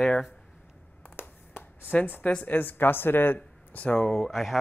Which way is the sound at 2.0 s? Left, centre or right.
Left.